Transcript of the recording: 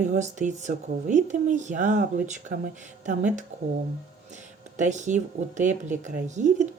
Пригостить соковитими яблучками та медком. Птахів у теплі краї.